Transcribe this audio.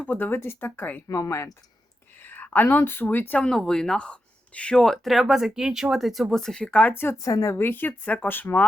Подивитись такий момент. Анонсується в новинах, що треба закінчувати цю бусифікацію, це не вихід, це кошмар.